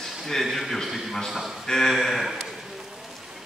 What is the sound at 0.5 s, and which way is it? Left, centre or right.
A man's voice, centre.